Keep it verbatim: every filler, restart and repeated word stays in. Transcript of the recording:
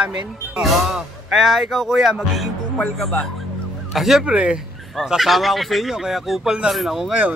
Amin. Oo. Kaya ikaw kuya, magiging kupal ka ba? Ah, siyempre, sasama ako sa inyo, kaya kupal na rin ako ngayon.